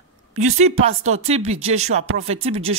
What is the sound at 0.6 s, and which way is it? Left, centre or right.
Speech, centre.